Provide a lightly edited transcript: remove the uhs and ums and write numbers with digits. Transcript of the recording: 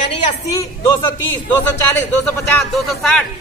यानी 80, 230, 240, 250, 260।